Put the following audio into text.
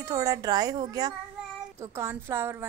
थोड़ा ड्राई हो गया तो कॉर्नफ्लावर।